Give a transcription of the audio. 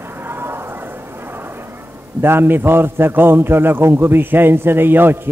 Dammi forza contro la concupiscenza degli occhi.